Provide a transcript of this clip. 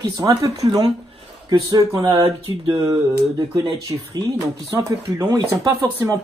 Ils sont un peu plus longs que ceux qu'on a l'habitude de connaître chez Free. Donc ils sont un peu plus longs. Ils sont pas forcément